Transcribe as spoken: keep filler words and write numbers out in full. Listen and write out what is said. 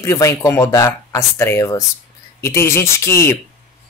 Vai incomodar as trevas. E tem gente que